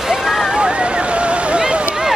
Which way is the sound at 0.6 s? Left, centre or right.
Right.